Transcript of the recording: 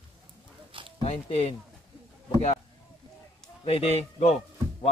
19. Bukya. Ready, go.